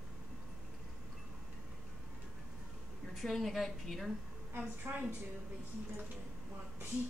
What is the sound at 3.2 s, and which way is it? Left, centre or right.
Speech, centre.